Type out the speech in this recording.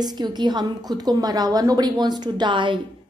क्योंकि हम खुद को मरा हुआ, nobody wants to die.